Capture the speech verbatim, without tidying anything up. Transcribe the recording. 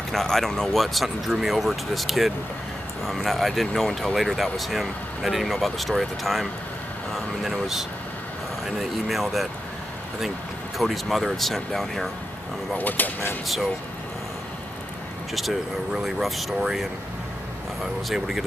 And I, I don't know what, something drew me over to this kid, um, and I, I didn't know until later that was him, and I didn't even know about the story at the time. Um, and then it was uh, in an email that I think Cody's mother had sent down here um, about what that meant. So uh, just a, a really rough story, and uh, I was able to get